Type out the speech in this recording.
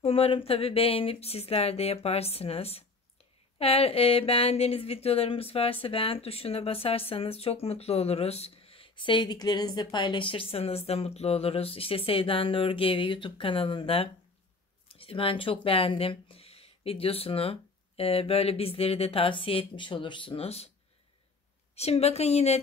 Umarım tabi beğenip sizler de yaparsınız. Eğer beğendiğiniz videolarımız varsa beğen tuşuna basarsanız çok mutlu oluruz. Sevdiklerinizle paylaşırsanız da mutlu oluruz. İşte Sevda'nın Örgü Evi YouTube kanalında. İşte ben çok beğendim videosunu. Böyle bizleri de tavsiye etmiş olursunuz. Şimdi bakın yine